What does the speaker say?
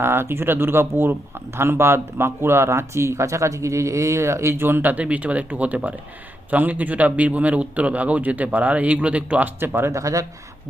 কিছুটা দুর্গাপুর, ধানবাদ, বাঁকুড়া, রাঁচি কাছাকাছি কিছু এই জোনটাতে বৃষ্টিপাত একটু হতে পারে। সঙ্গে কিছুটা বীরভূমের উত্তর ভাগেও যেতে পারে, আর এইগুলোতে একটু আসতে পারে। দেখা যাক।